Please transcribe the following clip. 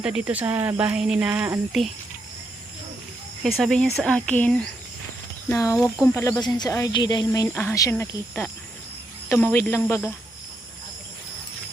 Dito sa bahay ni na auntie. Kaya sabi niya sa akin na huwag kong palabasin sa RG dahil may ahas siyang nakita. Tumawid lang baga.